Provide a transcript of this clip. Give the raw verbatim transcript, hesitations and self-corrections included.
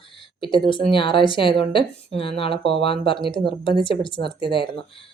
പിറ്റേ ദിവസം ഞായറാഴ്ച ആയതുകൊണ്ട് നാളെ പോവാമെന്ന് പറഞ്ഞിട്ട് നിർബന്ധിച്ച് പിടിച്ച് നിർത്തിയതായിരുന്നു.